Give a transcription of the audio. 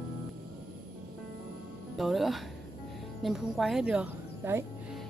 Nữa nên không quay hết được. Đấy.